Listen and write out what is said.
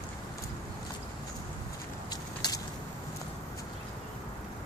(no speech)